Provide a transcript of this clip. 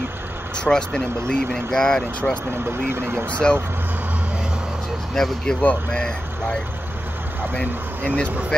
Trusting and believing in God and trusting and believing in yourself, and just never give up, man. Like, I've been in this profession.